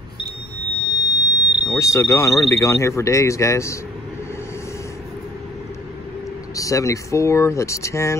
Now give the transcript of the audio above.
And we're still going. We're gonna be going here for days, guys. 74, that's 10.